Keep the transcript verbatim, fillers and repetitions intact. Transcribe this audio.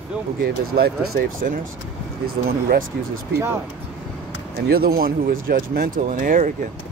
Who gave his life to save sinners. He's the one who rescues his people. And you're the one who is judgmental and arrogant.